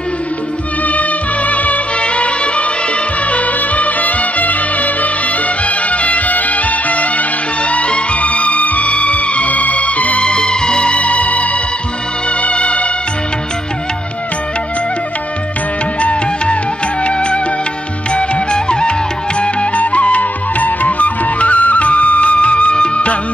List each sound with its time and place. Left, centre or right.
0.8 s music: left
10.2 s music: left
16.0 s music: left